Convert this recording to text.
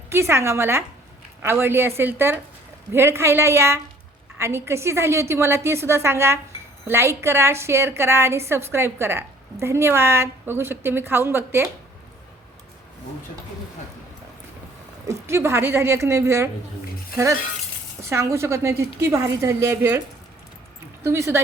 नक्की सांगा मला. आवडली असेल तर भेळ खायला या आणि कशी झाली होती मला ते सुद्धा सांगा. लाईक करा, शेअर करा आणि सबस्क्राईब करा. धन्यवाद. बघू शकते, मी खाऊन बघते. इतकी भारी झाली आहे की नाही भेळ, खरंच सांगू शकत नाही, इतकी भारी झाली आहे भेळ. तुम्ही सुद्धा.